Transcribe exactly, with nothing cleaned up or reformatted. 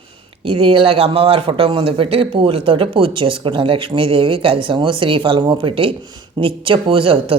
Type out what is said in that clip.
ఇది ఇలాగ అమ్మవారి ఫోటో ముందు పెట్టి పువ్వులతోటి పూజ చేసుకుంటాం. లక్ష్మీదేవి కలశము శ్రీఫలము పెట్టి నిత్య పూజ అవుతుంది.